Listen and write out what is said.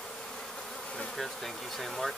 Chris, thank you, St. Mark.